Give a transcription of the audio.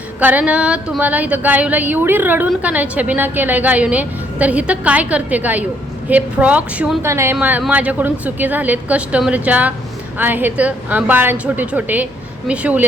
कारण तुम्हाला इथं गायूला एवढी रडून का नाही छबिना केलाय गायूने, तर इथं काय करते गायू? हे फ्रॉक शिवून का नाही माझ्याकडून चुकी झालेत, कस्टमरच्या आहेत, बाळां छोटे छोटे मी शिवले.